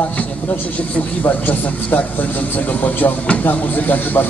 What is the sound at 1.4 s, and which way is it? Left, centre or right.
Speech, left.